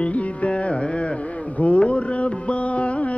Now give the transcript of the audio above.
ఘోర.